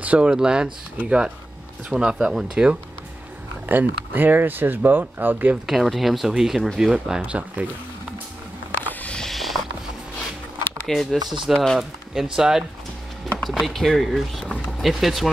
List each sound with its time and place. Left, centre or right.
0.0 s a sound: right
0.3 s speech: centre
3.6 s speech: right
5.7 s speech: centre
7.2 s speech: right
9.3 s a sound: centre
10.9 s speech: centre
13.4 s speech: centre